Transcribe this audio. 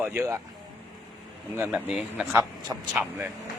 เยอะอะ น้ำเงินแบบนี้นะครับฉ่ำๆเลย